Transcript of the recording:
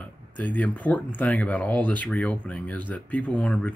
The important thing about all this reopening is that people want to